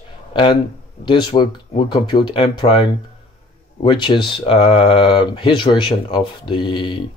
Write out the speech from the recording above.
And this will compute M prime, which is his version of the